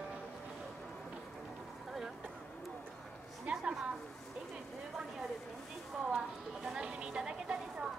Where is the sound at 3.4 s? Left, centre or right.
Centre.